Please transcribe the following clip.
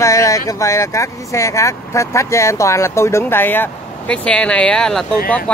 Vậy là các cái xe khác thắt dây an toàn là tôi đứng đây á. Cái xe này á là tôi có.